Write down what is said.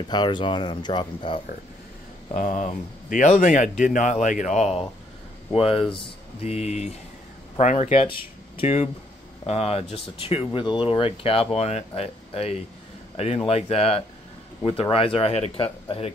Powder's on and I'm dropping powder. The other thing I did not like at all was the primer catch tube. Just a tube with a little red cap on it. I didn't like that. With the riser, I had to